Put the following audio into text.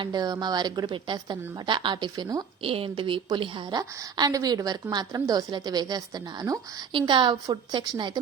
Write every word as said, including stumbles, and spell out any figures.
And మా వారికి కూడా పెట్టేస్తాను అనమాట ఆ టిఫిన్ ఏంటిది పులిహార. అండ్ వీడి వరకు మాత్రం దోశలు అయితే వేసేస్తున్నాను. ఇంకా ఫుడ్ సెక్షన్ అయితే.